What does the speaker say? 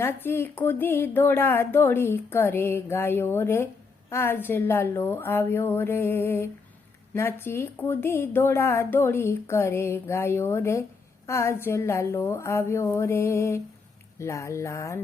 નાચી કૂદી દોડા દોડી કરે ગાયો રે, આજ લાલો આવ્યો રે. નાચી કૂદી દોડા દોડી કરે ગાયો રે, આજ લાલો આવ્યો રે. લાલા.